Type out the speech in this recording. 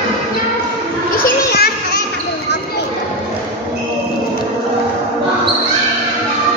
Di sini ya, saya sambil ngopi.